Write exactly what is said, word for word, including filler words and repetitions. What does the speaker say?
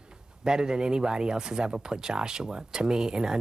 Better than anybody else has ever put Joshua to me in.